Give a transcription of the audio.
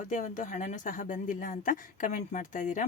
ಯಾವುದೇ ಒಂದು ಹಣನೂ ಸಹ ಬಂದಿಲ್ಲ ಅಂತ ಕಮೆಂಟ್ ಮಾಡ್ತಾ ಇದ್ದೀರಾ.